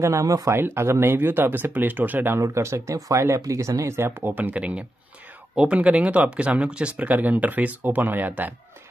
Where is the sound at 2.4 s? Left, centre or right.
Right.